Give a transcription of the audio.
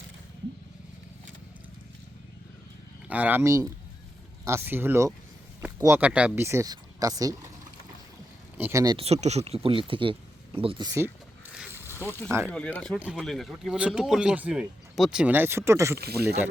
আর আমি আছি হলো কুয়াকাটা বিচের কাছে। এখানে একটা ছোট্ট শুটকি পল্লী থেকে বলতেছি। আর ছোট্ট পল্লী পশ্চিমে না, ছোট্টটা শুটকি পল্লী এটা।